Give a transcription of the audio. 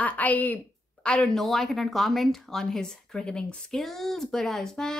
I don't know, I cannot comment on his cricketing skills, but as far